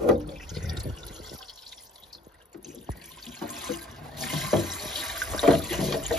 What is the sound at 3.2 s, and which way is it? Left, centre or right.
Water, centre.